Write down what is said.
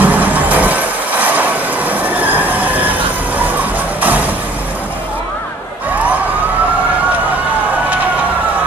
(no speech)